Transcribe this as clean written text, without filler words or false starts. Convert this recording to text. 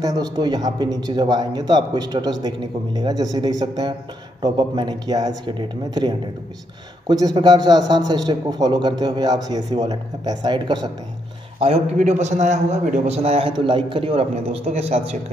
हैं दोस्तों यहाँ पे नीचे जब आएंगे तो आपको स्टेटस देखने को मिलेगा। जैसे देख सकते हैं टॉपअप मैंने किया है इसके डेट में 300 रुपीज़। कुछ इस प्रकार से आसान से स्टेप को फॉलो करते हुए आप CSC wallet में पैसा ऐड कर सकते हैं। I hope कि वीडियो पसंद आया होगा। वीडियो पसंद आया है तो लाइक करिए और अपने दोस्तों के साथ शेयर करिए।